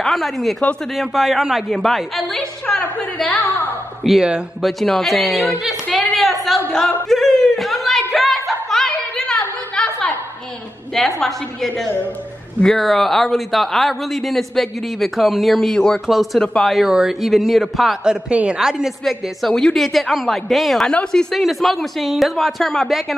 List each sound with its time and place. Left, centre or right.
0.0 s a man's voice: centre
3.3 s a woman's voice: left
4.0 s a man's voice: centre
5.9 s a sound: centre
11.0 s a man's voice: centre
18.3 s a man's voice: centre